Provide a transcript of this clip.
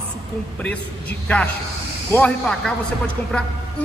Com preço de caixa. Corre para cá, você pode comprar.